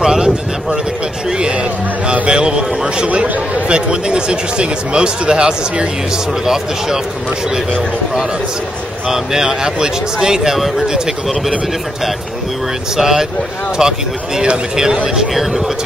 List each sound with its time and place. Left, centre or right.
0.0 s a sound: right
1.4 s a sound: right
2.2 s speech: right
3.6 s speech: right
6.4 s speech: centre
12.9 s speech: centre